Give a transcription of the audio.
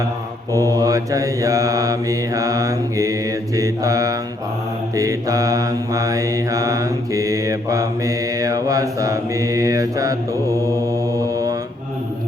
pūjayāmihaṃ. Icchitaṃ patthitaṃ mayhaṃ khippameva samijjhatu.